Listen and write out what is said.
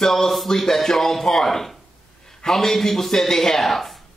Fell asleep at your own party? How many people said they have?